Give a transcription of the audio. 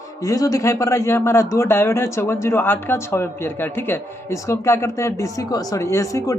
ये जो दिखाई पड़ रहा है ये हमारा दो डायोड है 5408 का 6 एम्पियर का, ठीक है। इसको हम क्या करते हैं, डीसी को सॉरी एसी को।